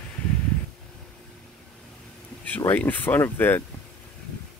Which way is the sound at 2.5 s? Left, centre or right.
Left.